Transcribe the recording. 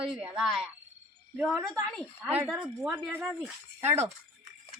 વહેલા આયા. લ્યો હડો તાણી, હાલ તરત ભુવા બેઠા છે. હેડો.